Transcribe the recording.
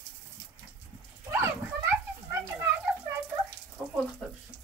خب، خود خود.